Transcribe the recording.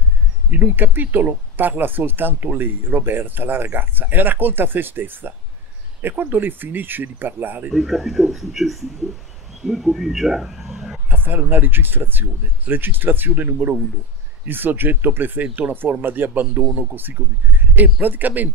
In un capitolo parla soltanto lei, Roberta, la ragazza, e racconta se stessa. E quando lei finisce di parlare, nel capitolo successivo, lui comincia a fare una registrazione. Registrazione numero 1. Il soggetto presenta una forma di abbandono così così. E praticamente